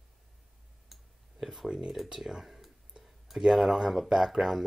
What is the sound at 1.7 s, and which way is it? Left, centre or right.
Speech, right.